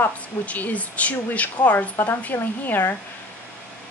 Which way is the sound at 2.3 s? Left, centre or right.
Left.